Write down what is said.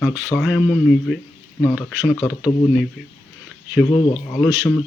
నాకు సహాయము నీవే, నా రక్షణకర్తవు నీవే. యెహోవా, ఆలస్యము.